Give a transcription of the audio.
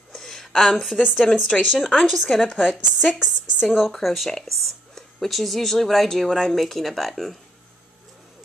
For this demonstration, I'm just going to put 6 single crochets, which is usually what I do when I'm making a button.